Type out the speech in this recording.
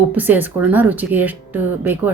ಉಪ್ಪು ಸೇರಿಸ್ಕೊಳ್ಳೋಣ, ರುಚಿಗೆ ಎಷ್ಟು ಬೇಕೋ.